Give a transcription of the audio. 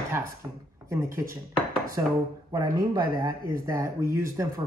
Tasking in the kitchen. So what I mean by that is that we use them for